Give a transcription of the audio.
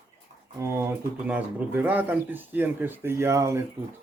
О, тут у нас брудера там під стінкою стояли, тут.